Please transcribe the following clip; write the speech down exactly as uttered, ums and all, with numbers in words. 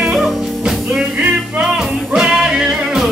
To keep on crying.